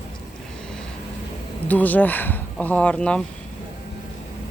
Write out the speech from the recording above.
Дуже гарна.